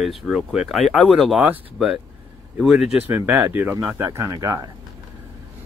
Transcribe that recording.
Real quick. I would have lost, but it would have just been bad, dude. I'm not that kind of guy.